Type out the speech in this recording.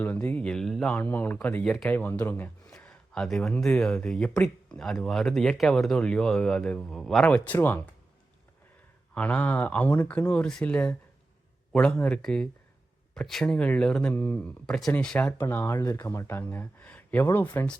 வந்து எல்லா ஆன்மாக்களுக்கும் அது இயற்கையாகவே வந்துருங்க. அது வந்து அது எப்படி அது வருது, இயற்கையாக வருதோ இல்லையோ, அது வர வச்சிருவாங்க. ஆனால் அவனுக்குன்னு ஒரு சில உலகம் இருக்குது. பிரச்சனைகள்லேருந்து பிரச்சனையை ஷேர் பண்ண ஆள் இருக்க மாட்டாங்க. எவ்வளோ ஃப்ரெண்ட்ஸ்.